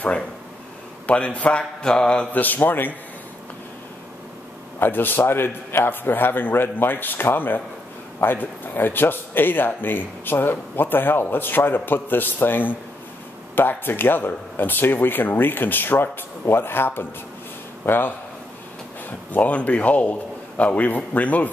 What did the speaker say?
Frame. But in fact, this morning, I decided after having read Mike's comment, I just ate at me. So I thought, what the hell? Let's try to put this thing back together and see if we can reconstruct what happened. Well, lo and behold, we removed